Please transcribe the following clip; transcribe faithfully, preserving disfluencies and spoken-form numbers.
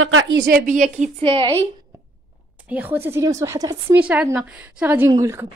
طاقة إيجابية كي تاعي. يا خواتاتي اليوم صبحت واحد السميشه عندنا، اش غادي نقول لكم.